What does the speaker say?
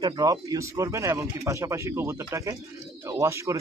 Drop use করবেন এবং কি পাশাপাশি কবুতরটাকে ওয়াশ করে।